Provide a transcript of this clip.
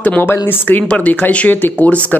મોબાઈલની સ્ક્રીન પર દેખાય છે તે કોર્સ.